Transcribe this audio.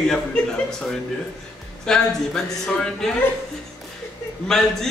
Ap ri la pou surrender. Sa l di, pa di surrender? Mal di?